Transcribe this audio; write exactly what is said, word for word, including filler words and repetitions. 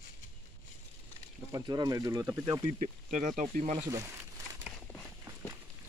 Ada pancuran ya dulu, tapi tidak pi, tidak tahu pi mana sudah.